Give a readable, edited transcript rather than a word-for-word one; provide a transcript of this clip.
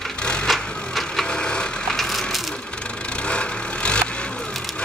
(no speech)